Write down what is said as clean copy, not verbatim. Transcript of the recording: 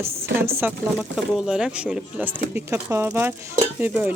Hem saklama kabı olarak şöyle plastik bir kapağı var ve böyle.